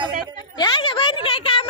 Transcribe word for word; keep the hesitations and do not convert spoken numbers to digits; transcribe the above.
या बहिणी काय काम.